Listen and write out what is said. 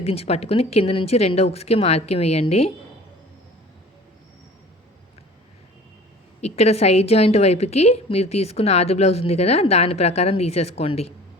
నుంచి పట్టుకుని కింద నుంచి రెండో హుక్స్కి మార్కింగ్ వేయండి. ఇక్కడ సైడ్ జాయింట్ వైపుకి మీరు తీసుకున్న ఆది బ్లౌజ్ ఉంది కదా, దాని ప్రకారం తీసేసుకోండి.